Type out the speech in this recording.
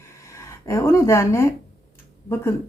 O nedenle bakın.